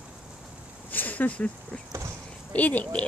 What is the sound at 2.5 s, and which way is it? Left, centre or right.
Speech, left.